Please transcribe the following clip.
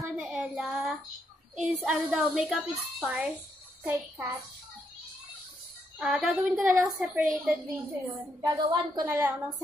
Ni Ella is ano daw, makeup inspire kay Kat. Gagawin ko na lang separated video yun. Gagawan ko na lang ng